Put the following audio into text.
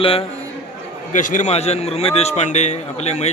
गश्मीर महाजन, मृण्मयी देशपांडे, आपले महेश.